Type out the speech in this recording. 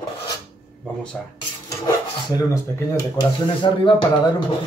Vamos a hacer unas pequeñas decoraciones arriba para darle un poquito.